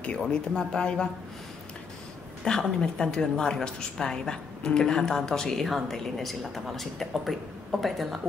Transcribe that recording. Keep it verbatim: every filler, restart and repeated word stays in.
Oli tämä päivä. Tämähän on nimeltään työn varjostuspäivä. Mm. Kyllähän tämä on tosi ihanteellinen sillä tavalla sitten opi, opetella.